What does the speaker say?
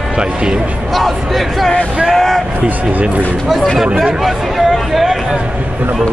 IPH. He's injured. He's been injured. Number.